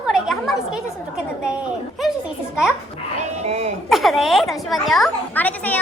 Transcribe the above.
에게 한마디씩 해주셨으면 좋겠는데 해주실 수 있으실까요? 네. 네, 잠시만요. 말해주세요.